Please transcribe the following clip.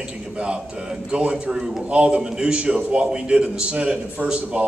Thinking about going through all the minutia of what we did in the Senate, and first of all,